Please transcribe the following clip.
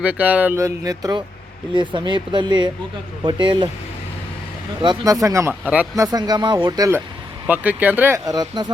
ಬೇಕಾದಲ್ಲಿ ನಿಂತರು. ಇಲ್ಲಿ ಸಮೀಪದಲ್ಲಿ ಹೋಟೆಲ್ ರತ್ನ ಸಂಗಮ ಹೋಟೆಲ್ ಪಕ್ಕಕ್ಕೆ, ಅಂದರೆ ರತ್ನ.